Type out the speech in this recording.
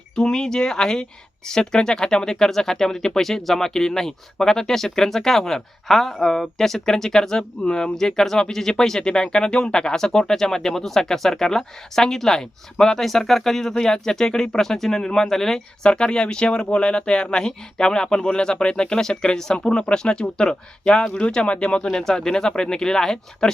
तुम्ही जे आहे शेतकऱ्यांच्या खात्यामध्ये, कर्ज खात्यामध्ये ते पैसे जमा केले नाही. मग आता त्या शेतकऱ्यांचं काय होणार? त्या शेतकऱ्यांचे कर्ज म्हणजे कर्जमाफीचे जे पैसे आहेत ते बँकांना देऊन टाका असं कोर्टाच्या माध्यमातून सरकारला सांगितलं आहे. मग आता हे सरकार कधी जातं याच्याकडे प्रश्नचिन्ह निर्माण झालेलं आहे. सरकार या विषयावर बोलायला तयार नाही, त्यामुळे आपण बोलण्याचा प्रयत्न केला. शेतकऱ्यांची संपूर्ण प्रश्नाची उत्तरं या व्हिडिओच्या माध्यमातून देण्याचा प्रयत्न केलेला आहे. तर.